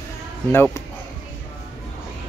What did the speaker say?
Nope.